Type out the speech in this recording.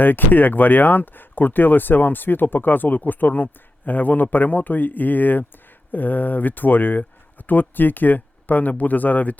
Який як варіант, крутилося вам світло, показувало, яку сторону воно перемотує і відтворює. А тут тільки, певне, буде зараз.